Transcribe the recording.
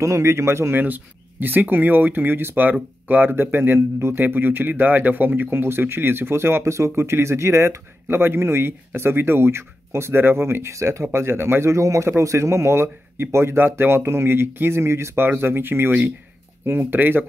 Autonomia de mais ou menos de 5 mil a 8 mil disparos, claro, dependendo do tempo de utilidade, da forma de como você utiliza. Se você é uma pessoa que utiliza direto, ela vai diminuir essa vida útil consideravelmente, certo, rapaziada? Mas hoje eu vou mostrar para vocês uma mola que pode dar até uma autonomia de 15 mil disparos a 20 mil aí, com 3 a